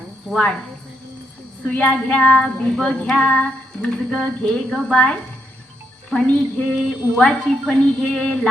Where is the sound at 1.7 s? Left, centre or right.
Left.